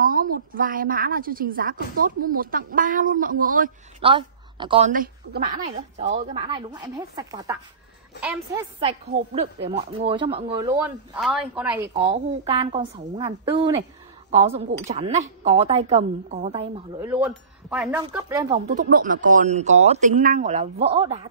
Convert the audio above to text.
Có một vài mã là chương trình giá cực tốt, mua một tặng ba luôn mọi người ơi. Đây, còn đây, cái mã này nữa. Trời ơi, cái mã này đúng là em hết sạch quà tặng. Em hết sạch hộp đựng để mọi người cho mọi người luôn. Đây, con này thì có Hukan con 6.400 này, có dụng cụ chắn này, có tay cầm, có tay mở lưỡi luôn. Con này nâng cấp lên vòng tu tốc độ mà còn có tính năng gọi là vỡ đá.